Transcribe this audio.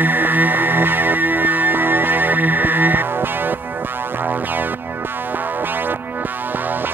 (no speech)